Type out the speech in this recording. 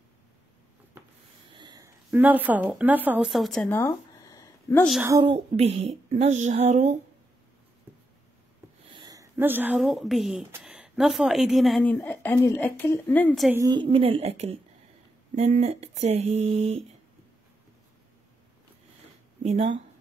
نرفع صوتنا، نجهر به، نجهر به. نرفع أيدينا عن الأكل، ننتهي من الأكل، ننتهي من.